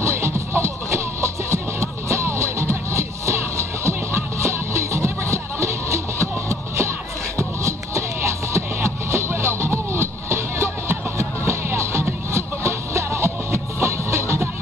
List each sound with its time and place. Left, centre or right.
0.0 s music: right